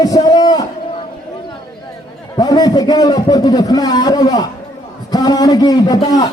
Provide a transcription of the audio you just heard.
నిమిషాల 10 సెకండ్లు పూర్తి చేసుకున్న 6వ స్థానానికి జత.